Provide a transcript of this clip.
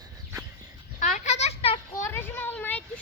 Arkadaşlar, konuşma olmayı.